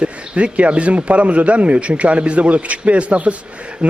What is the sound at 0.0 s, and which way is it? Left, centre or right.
A man's voice, right.